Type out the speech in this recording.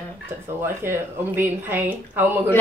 Don't feel like it. I'm be in pain. How am I gonna?